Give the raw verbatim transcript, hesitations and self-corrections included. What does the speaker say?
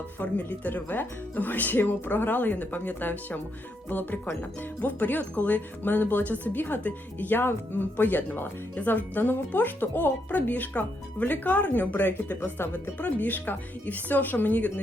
В формі літери В, тому що йому програла, я не пам'ятаю в чому. Було прикольно. Був період, коли в мене не було часу бігати, і я м, поєднувала. Я завжди на Нову пошту, о, пробіжка, в лікарню брекети поставити, пробіжка. І все, що мені.